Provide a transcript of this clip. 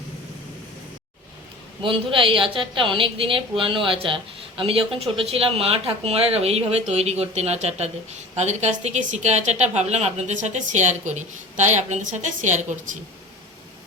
বন্ধুরা, এই আচারটা অনেক দিনের পুরানো আচার। আমি যখন ছোট ছিলাম, মা ঠাকুমারা এইভাবে তৈরি করতেন আচারটা। তাদের কাছ থেকে শিখা আচারটা ভাবলাম আপনাদের সাথে শেয়ার করি, তাই আপনাদের সাথে শেয়ার করছি।